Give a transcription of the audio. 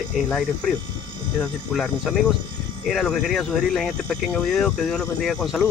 El aire frío empieza a circular. Mis amigos, era lo que quería sugerirles en este pequeño video. Que Dios los bendiga con salud.